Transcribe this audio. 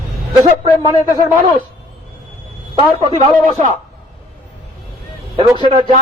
দেশপ্রেম মানে দেশের মানুষ, তার প্রতি ভালোবাসা, এবং সেটা যা।